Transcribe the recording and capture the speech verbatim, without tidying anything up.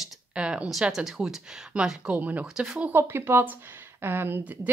Uh, ontzettend goed, maar ze komen nog te vroeg op je pad. Um,